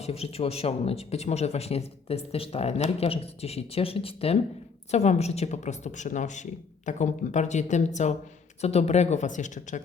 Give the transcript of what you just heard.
Się w życiu osiągnąć. Być może właśnie to jest też ta energia, że chcecie się cieszyć tym, co Wam życie po prostu przynosi. Taką bardziej tym, co dobrego Was jeszcze czeka.